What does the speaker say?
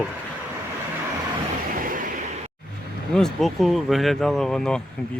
Ну, збоку виглядало воно більш.